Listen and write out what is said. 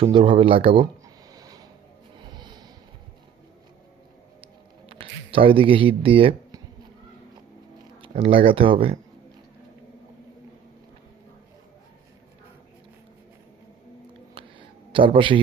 সুন্দরভাবে লাগাবো। চারিদিকে হিট দিয়ে লাগাতে হবে। চারপাশে।